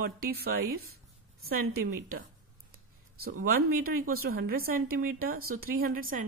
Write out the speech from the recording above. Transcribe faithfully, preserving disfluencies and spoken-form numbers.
forty-five centimeter. So one meter equals to hundred centimeter. So three hundred centimeter.